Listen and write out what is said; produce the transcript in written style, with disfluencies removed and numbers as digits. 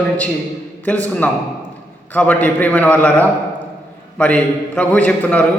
నుంచి తెలుసుకుందాం. కాబట్టి ప్రియమైన వాళ్ళారా, మరి ప్రభు చెప్తున్నారు.